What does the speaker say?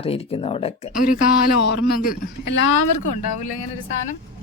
ഇരിക്കുന്നു അവിടെയൊക്കെ. ഒരു കാലം ഓർമ്മകൾ എല്ലാവർക്കും ഉണ്ടാവില്ല ഇങ്ങനെ ഒരു സാധനം.